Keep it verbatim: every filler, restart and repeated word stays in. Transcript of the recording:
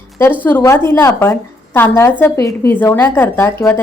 तर सुरुवातीला आपण तांदळाचं पीठ भिजवण्याकरता किंवा.